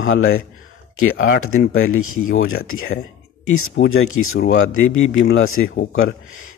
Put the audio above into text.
महालय के 8 दिन पहले ही हो जाती है। इस पूजा की शुरुआत देवी बिमला से होकर।